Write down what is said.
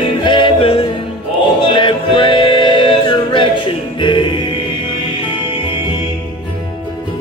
In heaven on that resurrection day.